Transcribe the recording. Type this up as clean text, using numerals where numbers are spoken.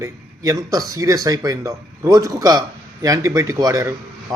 ఎంత సీరియస్ అయిపోయిందో. రోజుకొక యాంటీబయాటిక్ వాడారు.